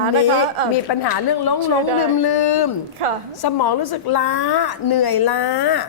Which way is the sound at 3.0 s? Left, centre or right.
Right.